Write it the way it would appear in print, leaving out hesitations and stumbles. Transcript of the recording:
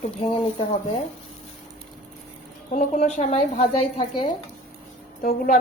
একটু ভেঙে নিতে হবে। কোনো কোনো সেমাই ভাজাই থাকে, তো ওগুলো।